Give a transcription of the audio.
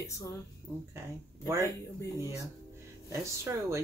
Some Okay. Work. Yeah. That's true. Well,